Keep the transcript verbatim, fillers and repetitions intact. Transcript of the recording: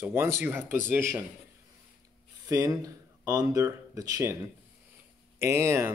So once you have positioned fin under the chin and